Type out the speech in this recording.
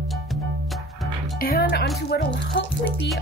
And onto what will hopefully be